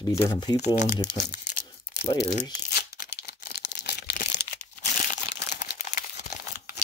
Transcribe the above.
Be different people and different players.